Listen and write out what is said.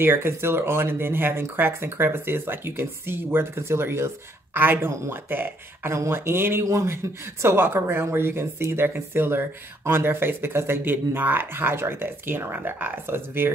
Their concealer on and then having cracks and crevices, like you can see where the concealer is. I don't want that. I don't want any woman to walk around where you can see their concealer on their face because they did not hydrate that skin around their eyes. So it's very,